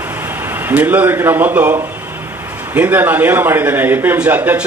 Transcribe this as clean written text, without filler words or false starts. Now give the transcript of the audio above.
ನಿಲ್ಲೋದಕ್ಕಿಂತ ಮೊದಲು ಹಿಂದೆ ನಾನು ಏನು ಮಾಡಿದ್ದೇನೆ, APMC ಅಧ್ಯಕ್ಷ.